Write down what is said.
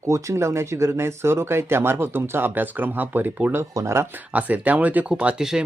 Coaching लावण्याची गरज नाही. सर्व काही त्यामार्फत तुमचा अभ्यासक्रम हा परिपूर्ण होणारा असेल. त्यामुळे ते खूप अतिशय.